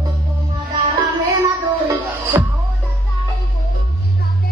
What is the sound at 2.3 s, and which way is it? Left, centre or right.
Music, right.